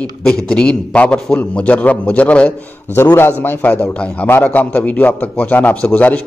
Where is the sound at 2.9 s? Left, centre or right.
Left.